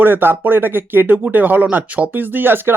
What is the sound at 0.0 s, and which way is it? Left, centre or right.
Speech, right.